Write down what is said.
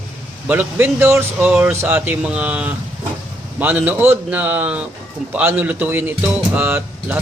Balot vendors or sa ating mga manonood na kung paano lutuin ito at lahat.